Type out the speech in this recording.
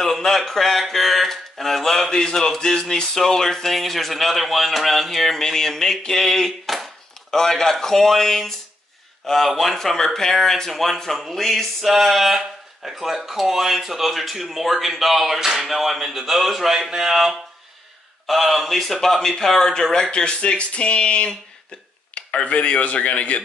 Little Nutcracker, and I love these little Disney solar things. There's another one around here, Minnie and Mickey. Oh, I got coins. One from her parents and one from Lisa. I collect coins, so those are two Morgan dollars. You know I'm into those right now. Lisa bought me PowerDirector 16. Our videos are going to get